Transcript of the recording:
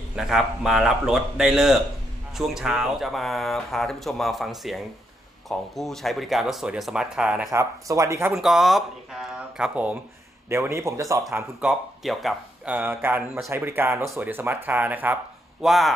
นะครับ มารับรถได้เลิกช่วงเช้าจะมาพาท่านผู้ชมมาฟังเสียง ของผู้ใช้บริการรถสวยเดียวสมาร์ทคาร์นะครับ สวัสดีครับคุณก๊อฟ สวัสดีครับ ครับผมเดี๋ยววันนี้ผมจะสอบถามคุณก๊อฟเกี่ยวกับ การมาใช้บริการรถสวยเดียวสมาร์ทคาร์นะครับ ว่า